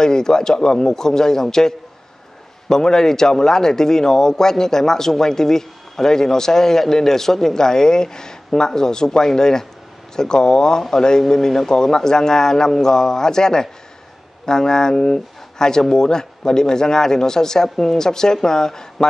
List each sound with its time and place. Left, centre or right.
0.0 s a man's voice: left